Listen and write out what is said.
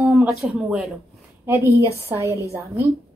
ما غتفهموا والو. هذه هي الصايه les amis.